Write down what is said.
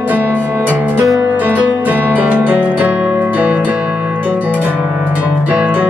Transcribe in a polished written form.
(no speech)